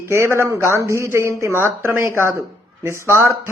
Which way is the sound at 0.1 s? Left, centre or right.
Right.